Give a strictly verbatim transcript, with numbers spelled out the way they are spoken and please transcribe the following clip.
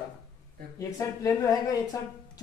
एक side plane रहेगा, एक साइड।